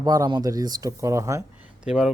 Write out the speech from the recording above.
আবার আমাদের রিস্টক করা হয়। তো এবারও।